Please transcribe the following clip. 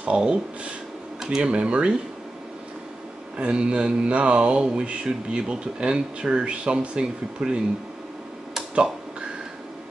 Halt, clear memory. And then now we should be able to enter something if we put it in talk.